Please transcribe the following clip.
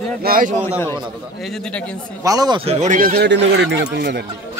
না, এই সময় দাম হবে না দাদা। এই যে দুইটা কিনছি। ভালো বছর ওরে গেছে, এটা নগর তুলনা দেননি।